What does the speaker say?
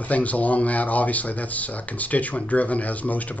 Things along that. Obviously, that's constituent driven, as most of